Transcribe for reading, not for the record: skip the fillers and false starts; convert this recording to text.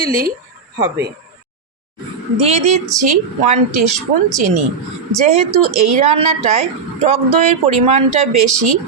দিলেই হবে। দিয়ে দিচ্ছি 1 টিস্পুন চিনি। যেহেতু এই রান্নাটায় টক দইয়ের পরিমাণটা বেশি।